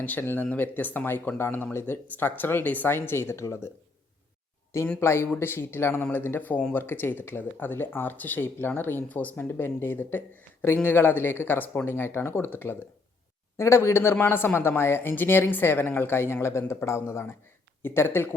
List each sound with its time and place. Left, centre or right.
0.0 s speech: left
4.9 s speech: left